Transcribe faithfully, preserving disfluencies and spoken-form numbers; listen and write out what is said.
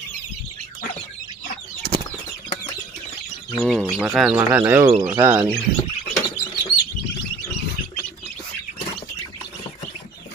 Hmm, makan, makan, ayo makan.